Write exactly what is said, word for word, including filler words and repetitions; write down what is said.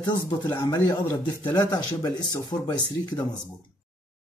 تظبط العملية اضرب دي في تلاتة عشان يبقى ال S O four by three كده مظبوط.